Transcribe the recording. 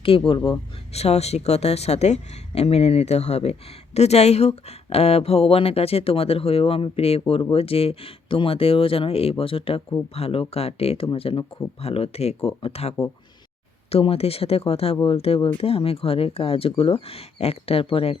কী বলবো, সাহসিকতার সাথে মেনে নিতে হবে। তো যাই হোক, ভগবানের কাছে তোমাদের হয়েও আমি প্রে করব যে তোমাদেরও যেন এই বছরটা খুব ভালো কাটে, তোমরা যেন খুব ভালো থাকো। তোমাদের সাথে কথা বলতে বলতে আমি ঘরের কাজগুলো একটার পর একটা।